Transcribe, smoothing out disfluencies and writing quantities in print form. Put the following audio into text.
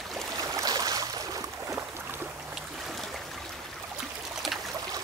(no speech)